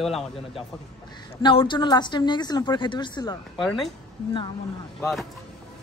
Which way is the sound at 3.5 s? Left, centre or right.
Centre.